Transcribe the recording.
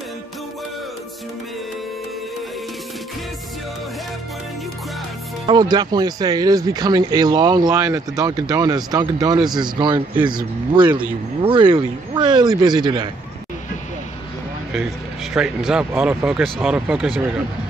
I will definitely say it is becoming a long line at the Dunkin' Donuts. Dunkin' Donuts is really, really, really busy today. It straightens up, autofocus, autofocus, here we go.